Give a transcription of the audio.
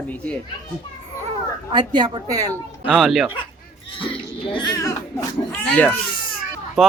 છે. આદ્યા પટેલ. હા, લ્યો લ્યો.